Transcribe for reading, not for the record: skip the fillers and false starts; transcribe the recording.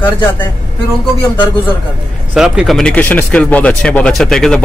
कर जाते हैं, फिर उनको भी हम दरगुजर कर देते हैं। सर, आपके कम्युनिकेशन स्किल्स बहुत अच्छे हैं, बहुत अच्छा तरीके से।